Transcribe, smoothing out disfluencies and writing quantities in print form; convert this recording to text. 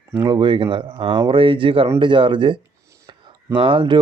നിങ്ങൾ ഉപയോഗിക്കുന്നത്. Average current charge 4 രൂപ.